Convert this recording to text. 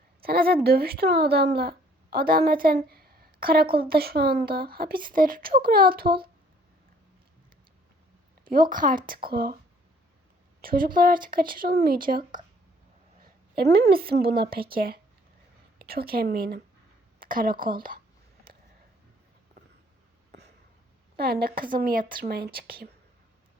Sen zaten dövüştün o adamla. Adam zaten karakolda şu anda. Hapiste, çok rahat ol. Yok artık o. Çocuklar artık kaçırılmayacak. Emin misin buna peki? Çok eminim. Karakolda. Ben de kızımı yatırmaya çıkayım.